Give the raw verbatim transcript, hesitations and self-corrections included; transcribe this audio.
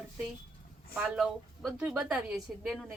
પાલવ બધું બતાવીએ છીએ બેનોને.